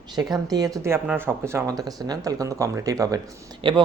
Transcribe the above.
সেখান থেকে যদি আপনারা সব কিছু আমাদের কাছে নেন তাহলে কিন্তু কম রেটেই পাবেন। এবং